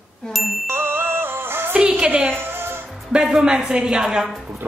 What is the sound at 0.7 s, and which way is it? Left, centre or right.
Music, right.